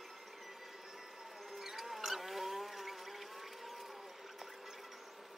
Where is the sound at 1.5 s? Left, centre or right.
Centre.